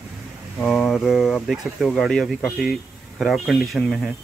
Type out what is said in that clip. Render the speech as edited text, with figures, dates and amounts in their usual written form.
और आप देख सकते हो गाड़ी अभी काफ़ी ख़राब कंडीशन में है।